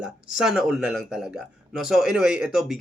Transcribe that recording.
Sana all na lang talaga. No, so anyway, ito.